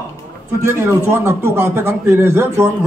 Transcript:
Chuti a nih loh chuan naktukah te kan tih leh zel chuan.